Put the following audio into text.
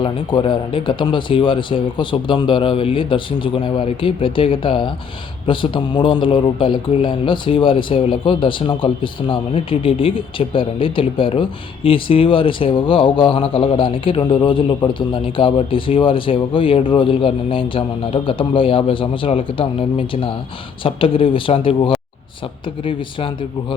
కోరారండి. గతంలో శ్రీవారి సేవకు సుపథం ద్వారా వెళ్ళి దర్శించుకునే వారికి ప్రత్యేకత ప్రస్తుతం 300 రూపాయల క్యూ లైన్లో శ్రీవారి సేవలకు దర్శనం కల్పిస్తున్నామని టీటీడీ చెప్పారండి, తెలిపారు. ఈ శ్రీవారి సేవకు అవగాహన కలగడానికి 2 రోజులు పడుతుందని, కాబట్టి శ్రీవారి సేవకు 7 రోజులుగా నిర్ణయించామన్నారు. గతంలో 50 సంవత్సరాల క్రితం నిర్మించిన సప్తగిరి విశ్రాంతి గృహ.